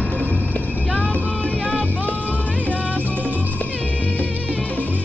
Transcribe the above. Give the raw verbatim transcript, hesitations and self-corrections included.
Yabo, yabo, yabo.